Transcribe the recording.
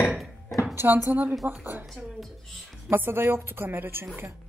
Çantana bir bak. Bakacağım önce, dur. Masada yoktu kamera çünkü.